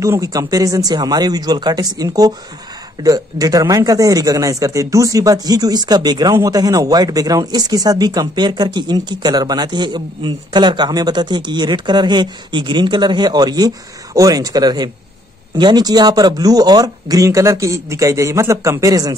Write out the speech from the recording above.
दोनों की कंपैरिजन से हमारे विजुअल कॉर्टेक्स इनको डिटरमाइन करते हैं, रिकॉग्नाइज करते हैं। दूसरी बात, ये जो इसका बैकग्राउंड होता है ना, व्हाइट बैकग्राउंड, इसके साथ भी कंपेयर करके इनकी कलर बनाते हैं। कलर का हमें बताते हैं कि ये रेड कलर है, ये ग्रीन कलर है और ये ऑरेंज कलर है। यानी कि यहाँ पर ब्लू और ग्रीन कलर की दिखाई दे, मतलब कंपैरिजन।